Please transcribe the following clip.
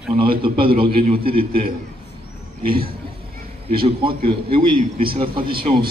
On n'arrête pas de leur grignoter des terres. Et je crois que... Et oui, mais c'est la tradition.